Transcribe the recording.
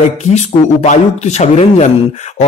किस्कू उपायुक्त छविरंजन।